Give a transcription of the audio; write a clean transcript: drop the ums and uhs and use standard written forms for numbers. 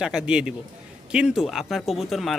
টাকা দিয়ে দিব। কিন্তু আপনার কবুতর মারা।